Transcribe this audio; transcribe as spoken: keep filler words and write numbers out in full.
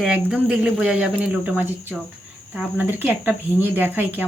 একদম দেখলে বোঝা যাবে না লোটে মাছের চপ। তা আপনাদেরকে একটা ভেঙে দেখাই কেমন।